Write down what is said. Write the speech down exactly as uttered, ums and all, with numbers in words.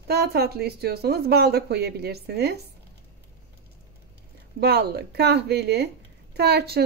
Daha tatlı istiyorsanız bal da koyabilirsiniz. Ballı, kahveli, tarçın.